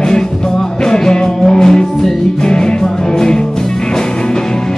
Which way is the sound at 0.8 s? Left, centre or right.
Centre.